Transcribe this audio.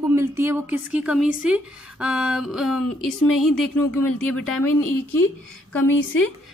को मिलती है वो किसकी कमी से, इसमें ही देखने को मिलती है, विटामिन ई की कमी से।